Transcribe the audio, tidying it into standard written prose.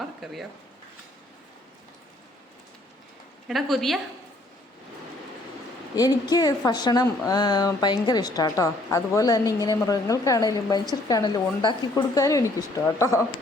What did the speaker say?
ആർക്കറിയാം. എടാ കൊതിയ. എനിക്ക് ഭക്ഷണം ഭയങ്കര ഇഷ്ടമാണ് കേട്ടോ. അതുപോലെ തന്നെ ഇങ്ങനെ മൃഗങ്ങൾക്കാണേലും മനുഷ്യർക്കാണേലും ഉണ്ടാക്കി കൊടുക്കാനും എനിക്കിഷ്ടമാണ് കേട്ടോ.